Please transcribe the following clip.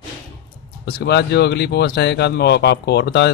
उसके बाद जो अगली पोस्ट है, एक आध मैं आपको और बता।